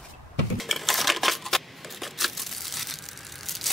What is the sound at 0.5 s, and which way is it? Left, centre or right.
Dishes, centre.